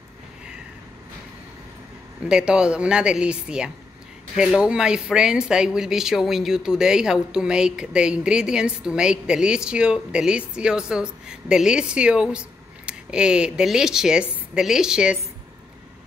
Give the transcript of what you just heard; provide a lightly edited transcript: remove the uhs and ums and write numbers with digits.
De todo, una delicia. Hello, my friends, I will be showing you today how to make the ingredients to make delicious, delicious, delicious, delicious, delicious.